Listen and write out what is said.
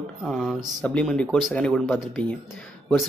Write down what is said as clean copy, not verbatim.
Supplementary code, secondary கோடுன்னு பார்த்துருப்பீங்க. ஒரு.